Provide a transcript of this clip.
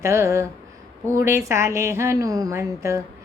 पुढे चाले हनुमंत.